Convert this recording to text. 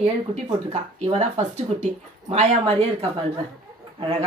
7 குட்டி போட்டிருக்கா. இவ தான் ஃபர்ஸ்ட் குட்டி. மாயா மாதிரியே இருக்கா பாருங்க, அழகா.